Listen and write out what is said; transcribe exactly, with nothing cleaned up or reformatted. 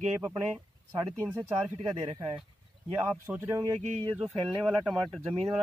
Gap अपने साढ़े तीन से चार फीट का दे रखा है। ये आप सोच रहे होंगे कि ये जो फैलने वाला टमाटर ज़मीन वाला।